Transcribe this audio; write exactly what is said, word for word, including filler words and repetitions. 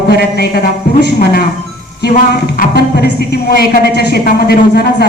गावकऱ्यातला एखादा पुरुष म्हणा किंवा आपण परिस्थितीमुळे एखाद्याच्या शेतामध्ये रोजाना जात.